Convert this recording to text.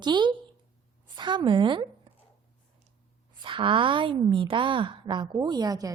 3은 4입니다. 라고 이야기할